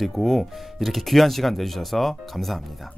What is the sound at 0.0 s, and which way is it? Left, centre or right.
Speech, centre.